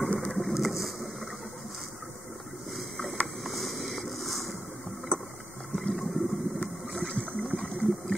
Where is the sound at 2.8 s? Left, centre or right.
Centre.